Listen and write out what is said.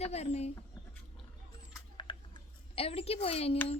പറഞ്ഞേ? എവിടേക്ക് പോയി അനു?